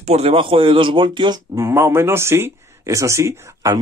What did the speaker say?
Por debajo de 2 voltios, más o menos sí, eso sí, al